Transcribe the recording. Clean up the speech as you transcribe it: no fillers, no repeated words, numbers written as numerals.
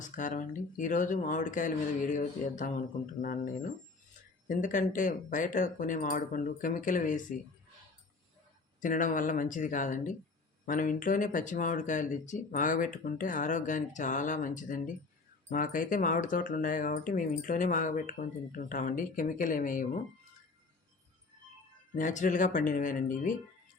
నమస్కారం అండి. ఈరోజు మామిడికాయల మీద వీడియో చేద్దాం అనుకుంటున్నాను నేను. ఎందుకంటే బయట కొనే మామిడి పండు కెమికల్ వేసి తినడం వల్ల మంచిది కాదండి. మనం ఇంట్లోనే పచ్చి మామిడికాయలు తెచ్చి మాగబెట్టుకుంటే ఆరోగ్యానికి చాలా మంచిదండి. మాకైతే మామిడి తోటలు ఉన్నాయి కాబట్టి మేము ఇంట్లోనే మాగబెట్టుకొని తింటుంటామండి. కెమికల్ ఏమేయము, న్యాచురల్గా పండినవేనండి ఇవి.